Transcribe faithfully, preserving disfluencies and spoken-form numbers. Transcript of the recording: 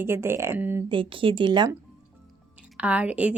দেখিয়ে দিলাম। আর এদিকে।